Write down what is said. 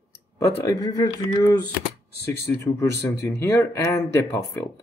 But I prefer to use 62% in here and depth of field.